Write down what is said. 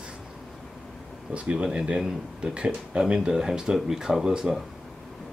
Was given, and then the cat, I mean the hamster recovers lah.